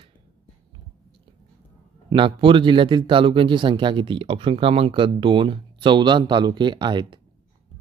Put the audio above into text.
नागपूर जिल्ह्यातील तालुक्यांची संख्या किती? ऑप्शन क्रमांक 2, 14 तालुके आहेत.